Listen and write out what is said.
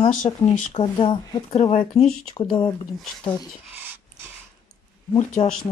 Наша книжка, да. Открывай книжечку, давай будем читать. Мультяшную.